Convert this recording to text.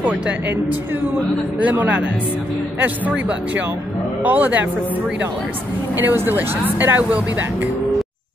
Torta and 2 limonadas. That's $3, y'all. All of that for $3. And it was delicious. And I will be back.